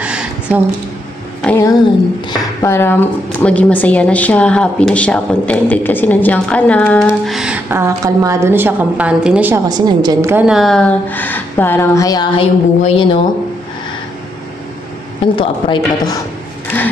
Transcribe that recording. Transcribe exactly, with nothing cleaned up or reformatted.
So, ayan. Para maging masaya na siya, happy na siya, contented kasi nandiyan ka na. Uh, kalmado na siya, kampante na siya kasi nandyan ka na. Parang hayahay yung buhay niya, no? Ano to? Upright ba to?